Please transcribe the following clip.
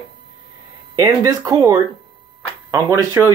In this cord, I'm going to show